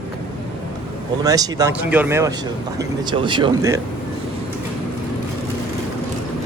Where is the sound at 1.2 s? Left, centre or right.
Centre.